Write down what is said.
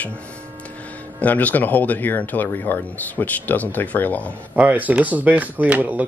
And I'm just going to hold it here until it rehardens, which doesn't take very long. All right, so this is basically what it looks